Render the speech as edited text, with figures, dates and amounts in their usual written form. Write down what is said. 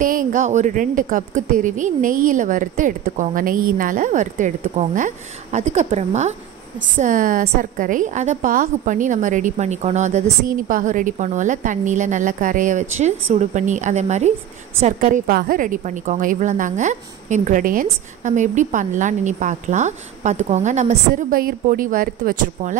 தேங்காய் ஒரு 2 கப்புக்கு திருவி நெய்யில் வறுத்து எடுத்துக்கோங்க. நெய்யினால் வறுத்து எடுத்துக்கோங்க. அதுக்கப்புறமா சர்க்கரை அதை பாகு பண்ணி நம்ம ரெடி பண்ணிக்கணும். அதாவது சீனி பாகு ரெடி பண்ணுவோம்ல, தண்ணியில் நல்லா கரைய வச்சு சூடு பண்ணி அதே மாதிரி சர்க்கரை பாகு ரெடி பண்ணிக்கோங்க. இவ்வளோ தாங்க இன்க்ரெடியன்ட்ஸ். நம்ம எப்படி பண்ணலான்னு இனி பார்க்கலாம். பார்த்துக்கோங்க. நம்ம சிறுபயிர் பொடி வறுத்து வச்சுருப்போம்ல,